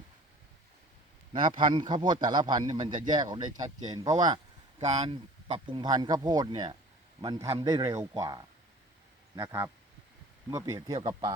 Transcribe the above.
นะพันธุ์ข้าวโพดแต่ละพันธุ์เนี่ยมันจะแยกออกได้ชัดเจน เพราะว่าการปรับปรุงพันธุ์ข้าวโพดเนี่ยมันทำได้เร็วกว่า นะครับ เมื่อเปรียบเทียบกับปา